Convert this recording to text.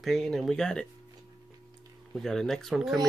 Paint, and we got it. We got a next one coming.